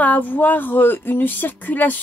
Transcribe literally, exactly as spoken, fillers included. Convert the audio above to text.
À avoir une circulation.